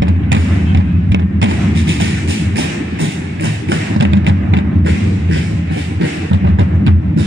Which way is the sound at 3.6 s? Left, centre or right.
Right.